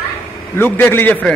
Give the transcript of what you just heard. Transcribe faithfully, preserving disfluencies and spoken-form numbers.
Look देख लीजिए friend.